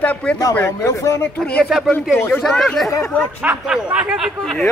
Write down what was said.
Tá preto. Não, o meu foi a natureza. Aqui tá branco inteirinho, eu já acabou a tinta aí, ó. Mas já ficou.